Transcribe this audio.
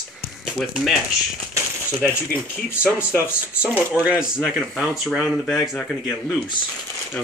with mesh so that you can keep some stuff somewhat organized. It's not going to bounce around in the bag. It's not going to get loose. Now,